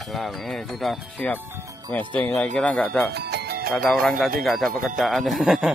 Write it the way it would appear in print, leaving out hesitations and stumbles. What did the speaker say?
Nah, ini sudah siap nesting. Saya kira nggak ada, kata orang tadi nggak ada pekerjaan.